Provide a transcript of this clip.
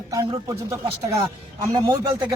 Tongue road পর্যন্ত 5 টাকা, আমরা মহিপাল থেকে।